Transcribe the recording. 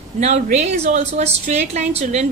Now ray is also a straight line, children.